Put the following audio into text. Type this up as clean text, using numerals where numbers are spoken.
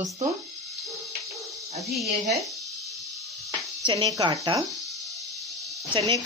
दोस्तों अभी ये है चने का आटा। चने।